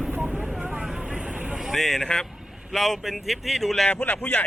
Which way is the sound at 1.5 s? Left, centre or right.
Centre.